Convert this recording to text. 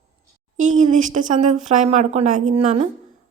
ಈಗ ಇದಿಷ್ಟು ಚಂದಾಗಿ ಫ್ರೈ ಮಾಡ್ಕೊಂಡಾಗಿನ ನಾನು.